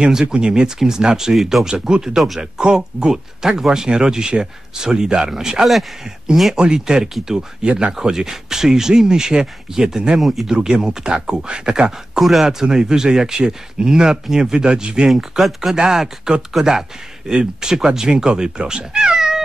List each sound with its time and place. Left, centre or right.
0.3 s speech: right; by 1.7 s centre
1.7 s speech: centre
2.1 s speech: centre
2.6 s speech: right
8.0 s speech: centre
10.2 s speech: centre
10.5 s speech: centre
12.2 s speech: centre
12.4 s speech: centre
15.0 s speech: centre
15.7 s speech: centre